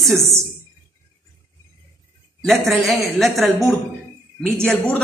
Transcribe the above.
Lateral border، medial border.